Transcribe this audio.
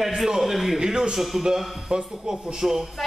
Стоп. Илюша туда, Пастухов ушел.